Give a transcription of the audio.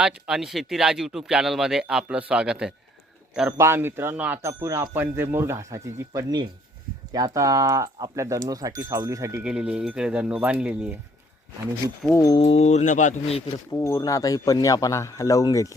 राज आणि शेतीराज यूट्यूब चॅनलमध्ये आपलं स्वागत आहे. तर पहा मित्रांनो, आता पुन्हा आपण जे मोर घासाची जी पन्नी आहे ते आता आपल्या धन्नूसाठी सावलीसाठी केलेली आहे. इकडे धन्नू बांधलेली आहे आणि ही पूर्ण पहा तुम्ही, इकडे पूर्ण आता ही पन्नी आपण लावून घेतली.